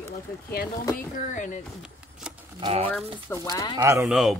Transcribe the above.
Like a candle maker, and it warms the wax? I don't know.